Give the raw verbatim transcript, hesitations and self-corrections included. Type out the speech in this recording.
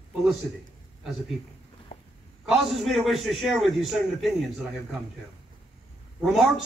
Felicity as a people. Causes me to wish to share with you certain opinions that I have come to. Remarks.